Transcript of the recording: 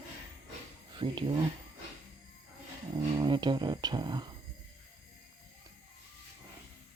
Video metadata.